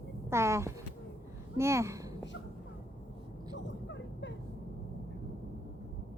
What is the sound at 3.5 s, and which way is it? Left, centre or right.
Vehicle, left.